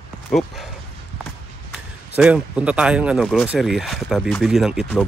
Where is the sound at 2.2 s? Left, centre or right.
Centre.